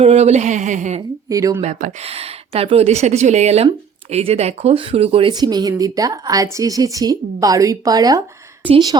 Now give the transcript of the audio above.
ওরা বলে হ্যাঁ হ্যাঁ হ্যাঁ, এরম ব্যাপার। তারপর ওদের সাথে চলে গেলাম। এই যে দেখো শুরু করেছি মেহেন্দিটা। আজ এসেছি বারুইপাড়া।